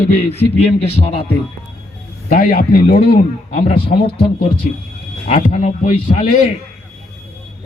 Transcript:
দেবে সিপিএম কে সরাতে। তাই আপনি লড়ুন, আমরা সমর্থন করছি। 98 সালে।